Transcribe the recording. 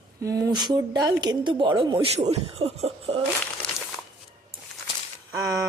মুসুর ডাল কিন্তু বড় মসুর।